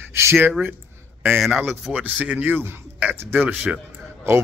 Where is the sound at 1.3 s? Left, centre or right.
Centre.